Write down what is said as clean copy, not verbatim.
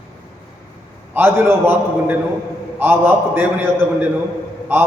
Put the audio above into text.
ఆదిలో వాక్కు ఉండెను, ఆ వాక్కు దేవుని యొద్ద ఉండెను, ఆ.